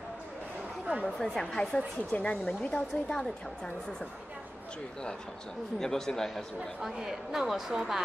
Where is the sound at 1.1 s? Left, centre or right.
Centre.